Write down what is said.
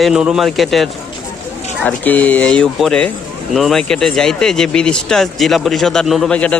এই নুরু মার্কেটের আর কি এই উপরে নুরু মার্কেটে যাইতে যে ব্রিজটা জেলা পরিষদ আর নুরু মার্কেটের।